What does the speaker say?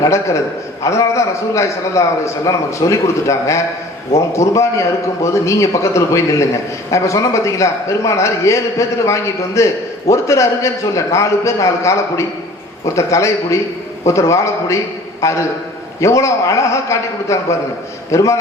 நடக்கிறது. அதனால தான் ரசூலுல்லாஹி ஸல்லல்லாஹு அலைஹி வஸல்லம் நமக்கு சொல்லி கொடுத்துட்டாங்க, உன் குர்பானி அறுக்கும் போது நீங்கள் பக்கத்தில் போய் நில்லுங்க. நான் இப்போ சொன்ன பார்த்தீங்களா, பெருமானார் 7 பேர்த்துட்டு வாங்கிட்டு வந்து ஒருத்தர் அருங்கன்னு சொல்ல, 4 பேர் 4 காலை புடி, ஒருத்தர் தலையை புடி, ஒருத்தர் வாழைப்புடி, அரு. எவ்வளோ அழகாக காட்டி கொடுத்தாங்க பாருங்க. பெருமானார்.